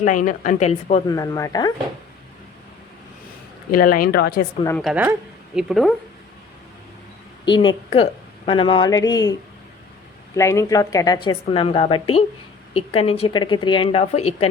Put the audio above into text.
Line అని తెలిసిపోతుంది అనమాట. ఇలా లైన్ డ్రా చేసుకున్నాం కదా. ఇప్పుడు ఈ నెక్ మనం ఆల్రెడీ లైనింగ్ క్లాత్కి అటాచ్ చేసుకున్నాం కాబట్టి ఇక్కడ నుంచి ఇక్కడికి 3.5, ఇక్కడ.